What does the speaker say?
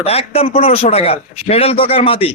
একদম 1500 টাকা। শেডেল কোকার মাদি।